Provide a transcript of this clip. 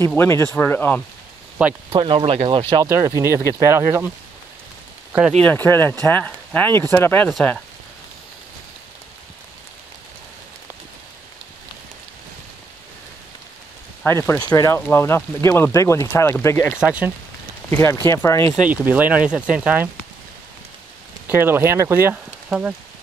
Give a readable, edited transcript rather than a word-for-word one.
Keep it with me just for like putting over like a little shelter if you need, if it gets bad out here or something. Because it's easier to carry than a tent, and you can set up as a tent. I just put it straight out low enough. Get one of the big ones, you can tie like a big section. You can have a campfire underneath it, you could be laying underneath it at the same time. Carry a little hammock with you, something.